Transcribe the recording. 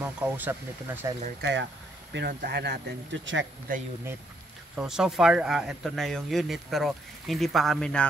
Ang kausap nito na seller, kaya pinuntahan natin to check the unit. So far, ito na yung unit pero hindi pa kami.